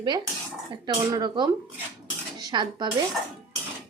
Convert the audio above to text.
একটা অন্যরকম স্বাদ পাবে।